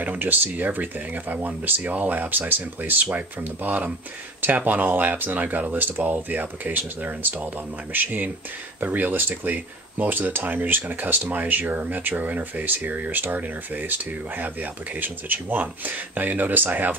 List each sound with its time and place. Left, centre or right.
0.0 s speech: right